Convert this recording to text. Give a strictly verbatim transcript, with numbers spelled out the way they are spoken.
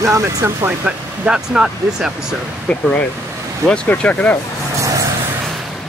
At some point, but that's not this episode. All right. Let's go check it out.